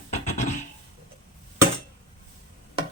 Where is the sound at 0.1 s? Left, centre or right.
Left.